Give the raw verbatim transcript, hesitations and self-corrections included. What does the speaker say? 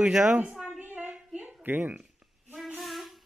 Sao? Kiến. Kiến.